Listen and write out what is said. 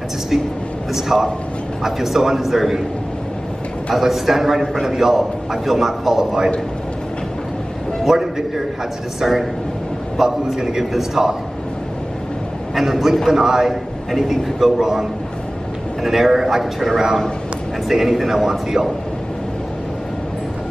And to speak this talk, I feel so undeserving. As I stand right in front of y'all, I feel not qualified. Warden Victor had to discern about who was going to give this talk. And in the blink of an eye, anything could go wrong. And an error, I could turn around and say anything I want to y'all.